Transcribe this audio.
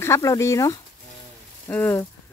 คับเราดีเนาะ เออ